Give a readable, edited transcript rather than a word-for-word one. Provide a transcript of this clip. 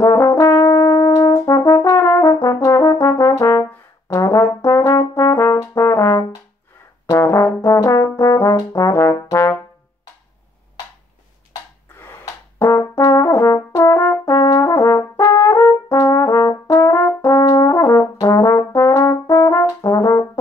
(no speech)